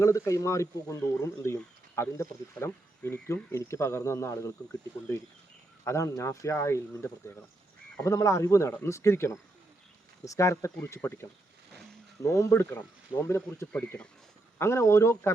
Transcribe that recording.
നിങ്ങളിത് കൈമാറിപ്പോകും തോറും എന്ത് ചെയ്യും? അതിന്റെ പ്രതിഫലം എനിക്കും എനിക്ക് പകർന്നു തന്ന ആളുകൾക്കും കിട്ടിക്കൊണ്ടേയിരിക്കും. അതാണ് നാഫിയായ ഇൽമിന്റെ പ്രത്യേകത. അപ്പോൾ നമ്മൾ അറിവ് നേടാം, നിസ്കരിക്കണം, നിസ്കാരത്തെക്കുറിച്ച് പഠിക്കണം, നോമ്പെടുക്കണം, നോമ്പിനെക്കുറിച്ച് പഠിക്കണം. അങ്ങനെ ഓരോ.